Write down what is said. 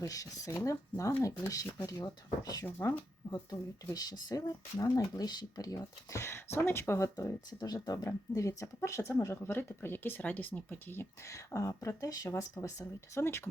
Вищі сили на найближчий період. Що вам готують вищі сили на найближчий період? Сонечко готують, це дуже добре. Дивіться, по-перше, це може говорити про якісь радісні події, про те, що вас повеселить. Сонечко.